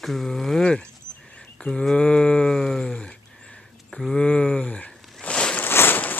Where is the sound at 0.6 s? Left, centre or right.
Left; by 4.2 s centre.